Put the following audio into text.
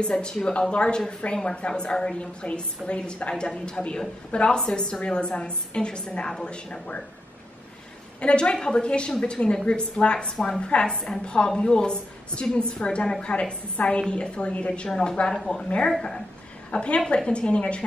To a larger framework that was already in place related to the IWW, but also Surrealism's interest in the abolition of work. In a joint publication between the group's Black Swan Press and Paul Buhl's Students for a Democratic Society affiliated journal Radical America, a pamphlet containing a